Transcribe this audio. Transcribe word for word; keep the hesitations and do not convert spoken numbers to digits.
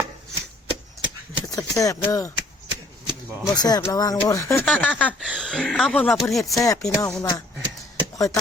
เฮ็ดแซ่บๆเด้อ บ่แซ่บระวังรถ เอาเพิ่นว่าเพิ่นเฮ็ดแซ่บพี่น้องเพิ่นว่า ข่อย